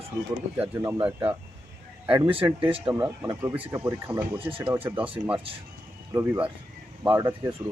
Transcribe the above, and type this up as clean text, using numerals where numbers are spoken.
শুরু করব, যার জন্য আমরা একটা অ্যাডমিশন টেস্ট আমরা মানে প্রবেশিকা পরীক্ষা আমরা করছি। সেটা হচ্ছে 10ই মার্চ রবিবার 12টা থেকে শুরু।